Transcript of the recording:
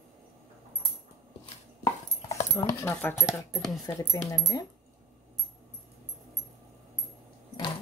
So నా పచ్చడి కరెక్ట్గా దీనికి సరిపోయిందండి.